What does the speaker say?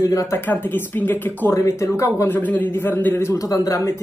Di un attaccante che spinge e che corre, mette Lukaku. Quando c'è bisogno di difendere il risultato andrà a mettere